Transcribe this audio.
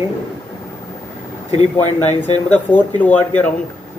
3.97 मतलब 4 kilo watt के around.